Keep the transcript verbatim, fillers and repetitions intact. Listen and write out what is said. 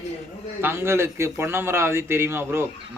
தங்களுக்கு பொன்னமராவதி தெரியுமா ப்ரோ?